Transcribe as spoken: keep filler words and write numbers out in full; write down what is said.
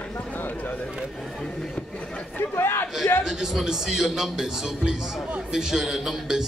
They just want to see your numbers, so please make sure your numbers.